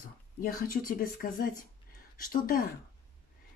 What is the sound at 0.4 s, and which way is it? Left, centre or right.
Speech, left.